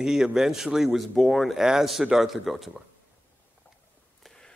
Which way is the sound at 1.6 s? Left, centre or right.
Centre.